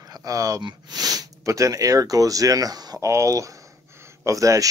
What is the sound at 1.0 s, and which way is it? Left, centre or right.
Speech, right.